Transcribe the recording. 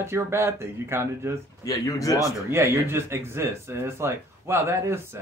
You're a bad thing. You kind of just Yeah, you exist. Wander. Yeah, you just exist. And it's like, wow, that is sad.